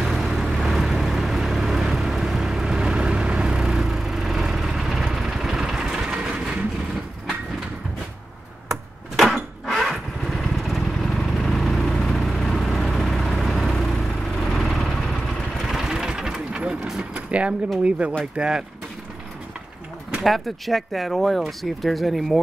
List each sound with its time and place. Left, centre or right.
0.0 s vehicle: centre
6.1 s train: right
8.6 s vehicle: centre
15.7 s vehicle: centre
16.8 s a sound: centre
17.3 s a sound: right
17.8 s speech: right
20.2 s speech: centre